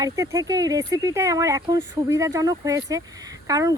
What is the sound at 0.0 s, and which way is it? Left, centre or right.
Speech, centre.